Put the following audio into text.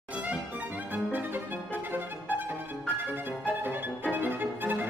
(no speech)